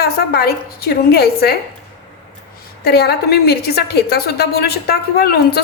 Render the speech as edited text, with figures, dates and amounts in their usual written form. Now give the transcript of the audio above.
असं बारीक चिरून घ्यायचं आहे. तर याला तुम्ही मिरचीचा ठेचा सुद्धा बोलू शकता किंवा लोणचं.